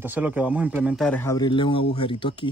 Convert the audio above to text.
Entonces lo que vamos a implementar es abrirle un agujerito aquí.